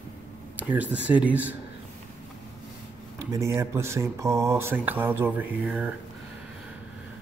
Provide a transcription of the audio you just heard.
Here's the cities. Minneapolis, St. Paul, St. Cloud's over here.